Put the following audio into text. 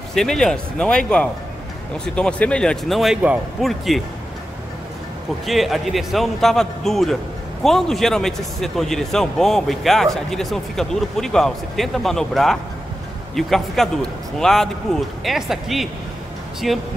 Semelhante, não é igual. É um sintoma semelhante, não é igual. Por quê? Porque a direção não estava dura. Quando geralmente esse setor de direção, bomba e caixa, a direção fica dura por igual. Você tenta manobrar e o carro fica duro, para um lado e para o outro. Essa aqui tinha